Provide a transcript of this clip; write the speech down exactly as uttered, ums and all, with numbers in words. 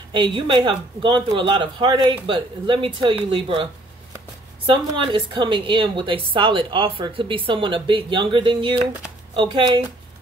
And you may have gone through a lot of heartache, but let me tell you, Libra, someone is coming in with a solid offer. It could be someone a bit younger than you, okay?